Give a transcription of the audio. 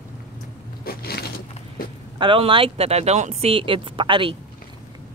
I don't like that I don't see its body.